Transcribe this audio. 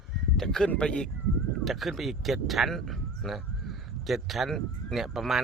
จะขึ้นไปอีก7ชั้นนะ7ชั้นเนี่ยประมาณ